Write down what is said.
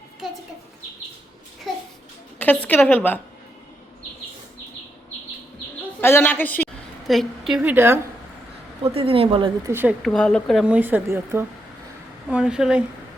খেস করে ফেলবা। আচ্ছা, নাকে। তো এই টিভিটা প্রতিদিনই বলে যে তিশা একটু ভালো করে মুইসা দিও। তো আমার আসলে।